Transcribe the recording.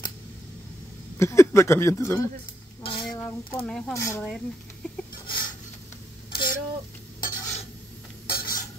Está caliente ese. Va a llegar un conejo a morderme. Pero.